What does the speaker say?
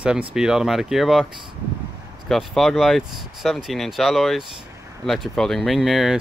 7-speed automatic gearbox. It's got fog lights, 17-inch alloys, electric folding wing mirrors.